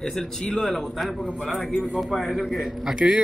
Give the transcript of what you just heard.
Es el chilo de la botana, en pocas palabras. Aquí mi compa es el que... Aquí vive.